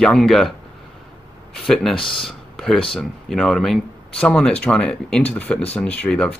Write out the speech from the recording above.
Younger fitness person, you know what I mean? Someone that's trying to enter the fitness industry, they've